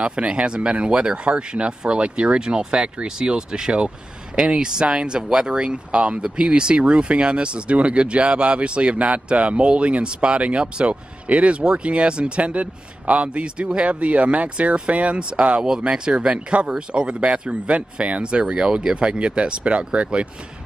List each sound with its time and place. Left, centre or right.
0.0 s speech: right
15.1 s speech: right